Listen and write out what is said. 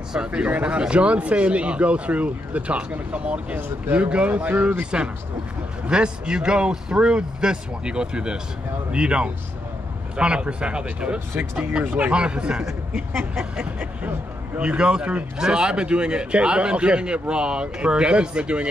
John's saying that you go through the top. You go through the center. This, you go through this one. You go through this. You don't. 100%. 60 years later. 100%. You go through this. So I've been doing it. Okay, I've been doing it wrong. And Devin's been doing it.